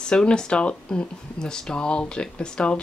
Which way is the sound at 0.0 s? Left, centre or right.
Centre.